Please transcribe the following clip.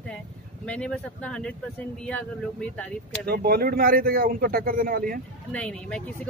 है। मैंने बस अपना 100% दिया, अगर लोग मेरी तारीफ कर रहे हैं। तो बॉलीवुड में आ रही है तो क्या उनको टक्कर देने वाली है? नहीं, मैं किसी को।